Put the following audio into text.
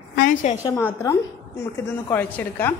അതിന് ശേഷം മാത്രം നമുക്കിതൊന്ന് കുഴച്ചെടുക്കാം.